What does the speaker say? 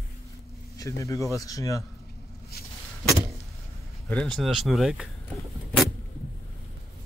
Siedmiobiegowa skrzynia. Ręczny na sznurek.